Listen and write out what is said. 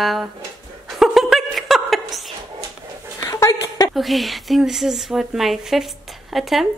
Oh my gosh. I can't. Okay, I think this is what my fifth attempt.